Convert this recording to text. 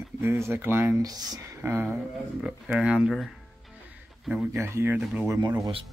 This is a client's air handler that we got here. The blower motor was